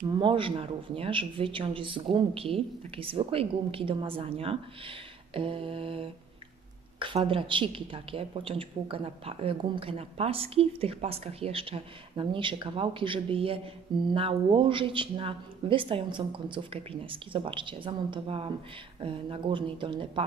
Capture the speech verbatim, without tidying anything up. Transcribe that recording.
Można również wyciąć z gumki, takiej zwykłej gumki do mazania, yy, kwadraciki takie, pociąć półkę na gumkę na paski, w tych paskach jeszcze na mniejsze kawałki, żeby je nałożyć na wystającą końcówkę pineski. Zobaczcie, zamontowałam na górny i dolny pas.